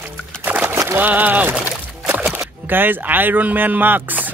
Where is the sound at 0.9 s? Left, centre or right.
Right.